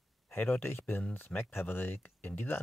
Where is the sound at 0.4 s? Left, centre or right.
Left.